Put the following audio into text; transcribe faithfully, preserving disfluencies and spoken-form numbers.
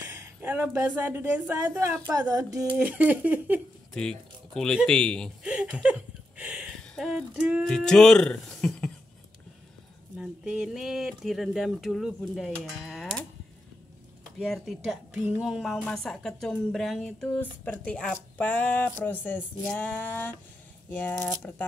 Kalau bahasa Indonesia itu apa tadi? Dikuliti. Aduh. Dijur. Nanti ini direndam dulu, Bunda, ya. Biar tidak bingung mau masak kecombrang itu seperti apa prosesnya. Ya, pertama.